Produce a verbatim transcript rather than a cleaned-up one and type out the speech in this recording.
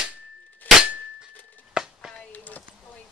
I was going.